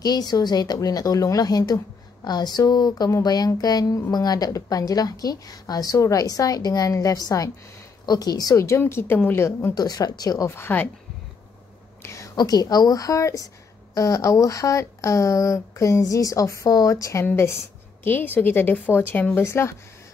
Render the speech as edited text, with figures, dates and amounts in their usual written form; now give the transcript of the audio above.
Okay, so saya tak boleh nak tolong lah yang tu. So kamu bayangkan menghadap depan je lah. Okay, so right side dengan left side. Okay, so jom kita mula untuk structure of heart. Okay, our heart consists of four chambers. Okay, so kita ada four chambers lah.